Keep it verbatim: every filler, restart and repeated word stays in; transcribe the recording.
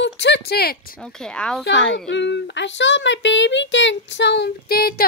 Took it. Okay, I'll So find it. um, I saw my baby, then so did the.